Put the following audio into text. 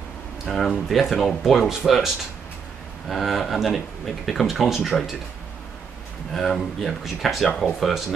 The ethanol boils first, and then it becomes concentrated. Yeah, because you catch the alcohol first and